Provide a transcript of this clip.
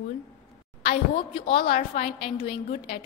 I hope you all are fine and doing good at